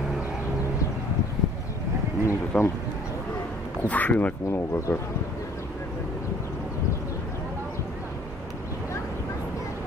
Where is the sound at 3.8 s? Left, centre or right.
Centre.